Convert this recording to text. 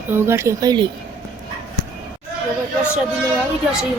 તો ગાંઠિયા ખાઈ લઈ. તો ભાઈ, પ્રસાદી લેવા આવી ગયા છે.